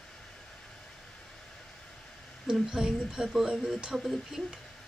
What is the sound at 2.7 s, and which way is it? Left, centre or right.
Speech, centre.